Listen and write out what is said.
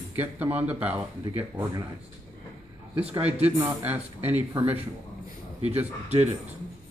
Get them on the ballot and to get organized. This guy did not ask any permission. He just did it.